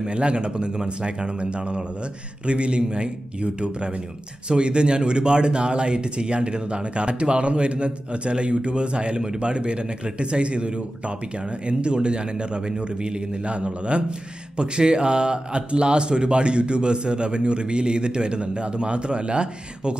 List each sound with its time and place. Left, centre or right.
0.0 s speech: right